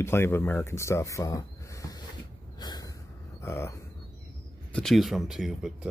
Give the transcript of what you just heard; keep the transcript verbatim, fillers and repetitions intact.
Plenty of American stuff uh, uh, to choose from too, but.